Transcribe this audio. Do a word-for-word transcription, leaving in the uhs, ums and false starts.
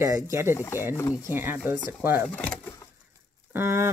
to get it again, and you can't add those to club. Um,